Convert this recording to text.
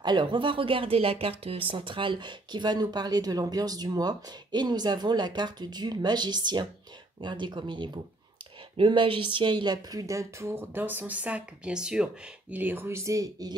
Alors, on va regarder la carte centrale qui va nous parler de l'ambiance du mois et nous avons la carte du magicien. Regardez comme il est beau. Le magicien, il a plus d'un tour dans son sac, bien sûr. Il est rusé, il